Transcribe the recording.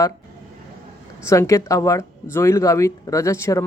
Sanket Awhad, Joil Gavit, Rajat Sharma.